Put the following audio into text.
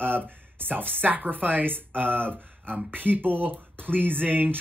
of self-sacrifice, of people pleasing,